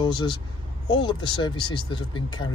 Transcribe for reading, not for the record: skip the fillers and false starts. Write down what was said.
Us all of the services that have been carried.